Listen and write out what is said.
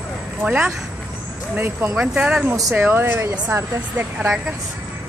Hola, me dispongo a entrar al Museo de Bellas Artes de Caracas.